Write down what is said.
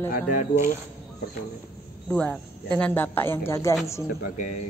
Ada dua personel. Dua, ya, dengan Bapak yang jaga di sini. Sebagai.